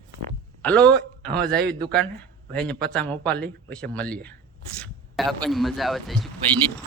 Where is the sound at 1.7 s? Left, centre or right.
Centre.